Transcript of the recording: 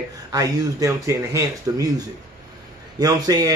I use them to enhance the music. You know what I'm saying?